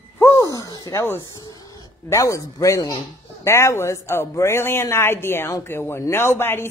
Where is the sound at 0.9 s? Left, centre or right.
Left.